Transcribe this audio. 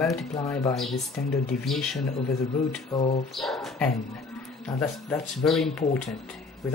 Multiply by the standard deviation over the root of n. Now that's very important.